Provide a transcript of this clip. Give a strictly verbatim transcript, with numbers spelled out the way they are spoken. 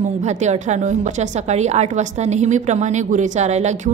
मुंगभाते अठरा नोव्हेंबरच्या सकाळी आठ वाजता नेहमीप्रमाणे गुरे चारायला घेऊन.